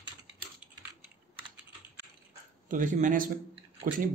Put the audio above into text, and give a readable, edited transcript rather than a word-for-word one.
तो देखिए मैंने इसमें कुछ नहीं।